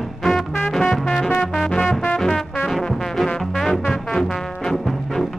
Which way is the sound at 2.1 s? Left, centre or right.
Centre.